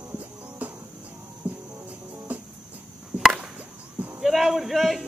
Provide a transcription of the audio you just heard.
Get that one, Jake!